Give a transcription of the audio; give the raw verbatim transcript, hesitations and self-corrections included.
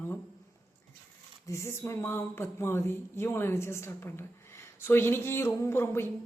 This is my mom Padmavathi. இவங்களை நினச்சி start பண்ணுறேன். ஸோ இன்னைக்கு ரொம்ப ரொம்ப.